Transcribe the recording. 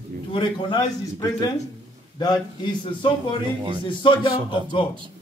To recognize his presence, that is somebody, is a soldier of God.